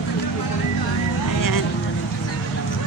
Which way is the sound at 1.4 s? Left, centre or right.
Left.